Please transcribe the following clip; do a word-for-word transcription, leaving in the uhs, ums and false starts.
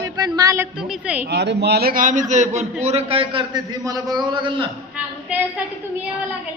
पण मालक तुम्हीच आहे. अरे मालक आम्हीच आहे, पण पोरं काय करते हे मला बघावं लागेल ना. हा, मग त्यासाठी तुम्ही यावं लागेल.